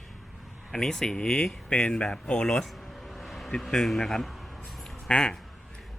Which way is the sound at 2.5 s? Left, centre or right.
Centre.